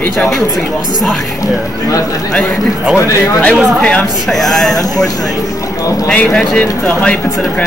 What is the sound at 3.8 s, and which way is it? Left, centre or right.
Speech, centre.